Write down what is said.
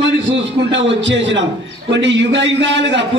చూసుకుంటా వచ్చేసినాం కొన్ని యుగ యుగాలుగా.